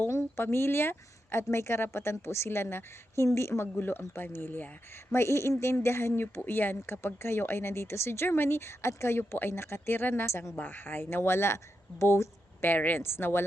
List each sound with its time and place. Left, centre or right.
0.0 s speech: left
3.2 s a woman's voice: left
5.1 s speech: left
6.4 s speech: left
10.5 s speech: left
12.7 s a woman's voice: left